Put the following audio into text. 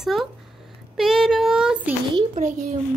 Pero sí, por aquí hay un